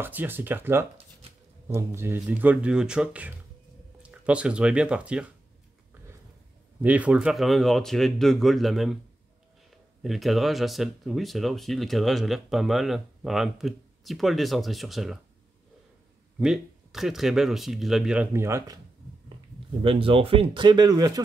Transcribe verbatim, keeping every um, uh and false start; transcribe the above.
Partir ces cartes-là. Des, des golds de choc. Je pense qu'elles devraient bien partir. Mais il faut le faire quand même d'avoir tiré deux golds la même. Et le cadrage, à celle... oui, celle-là aussi, le cadrage a l'air pas mal. Un petit poil décentré sur celle-là. Mais très très belle aussi, Labyrinthe Miracle. Et ben, nous avons fait une très belle ouverture.